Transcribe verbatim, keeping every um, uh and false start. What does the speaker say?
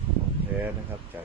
ของแท้นะครับจาก